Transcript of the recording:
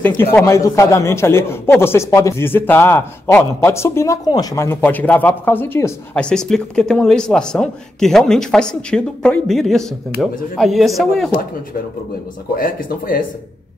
Tem que informar educadamente ali, pô, vocês podem visitar, ó, não pode subir na concha, mas não pode gravar por causa disso. Aí você explica porque tem uma legislação que realmente faz sentido proibir isso, entendeu? Aí esse é o erro. Lá que não tiveram problemas. A questão foi essa.